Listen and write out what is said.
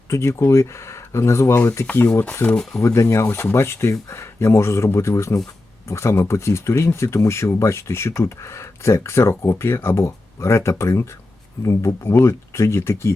Тоді, коли називали такі от видання, ось ви бачите, я можу зробити висновок саме по цій сторінці, тому що ви бачите, що тут це ксерокопія або ретапринт. Ну, були тоді такі.